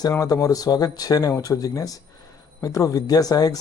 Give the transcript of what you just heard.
ચેનલમાં તમારું સ્વાગત છે ને હું છું જિજ્ઞેશ. મિત્રો, વિદ્યા સહાયક.